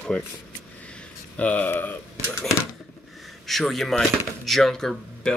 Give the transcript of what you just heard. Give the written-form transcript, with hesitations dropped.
Quick. Let me show you my junker belt.